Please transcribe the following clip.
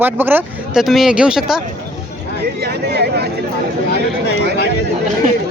पाठबकरं तर तुम्ही घेऊ शकता.